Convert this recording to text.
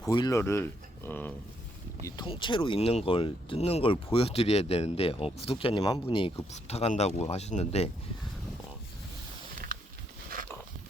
보일러를 이 통째로 있는 걸 뜯는 걸 보여드려야 되는데 구독자님 한 분이 그 부탁한다고 하셨는데.